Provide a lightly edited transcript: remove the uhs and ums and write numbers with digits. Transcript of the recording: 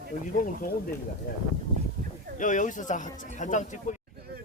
이봉은 좋은 데입니다. 예. 여기서 한 장 찍고.